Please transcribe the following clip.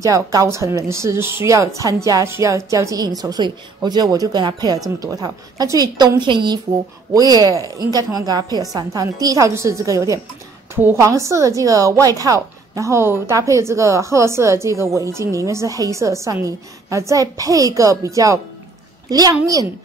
较高层人士，就需要参加、需要交际应酬，所以我觉得我就跟他配了这么多套。那至于冬天衣服，我也应该同样给他配了3套。第一套就是这个有点土黄色的这个外套，然后搭配这个褐色的这个围巾，里面是黑色上衣，然后再配一个比较亮面。